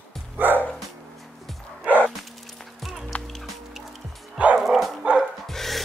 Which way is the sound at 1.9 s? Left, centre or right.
Right.